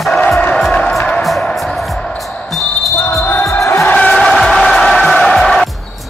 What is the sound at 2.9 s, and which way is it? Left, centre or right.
Basketball bounce, left.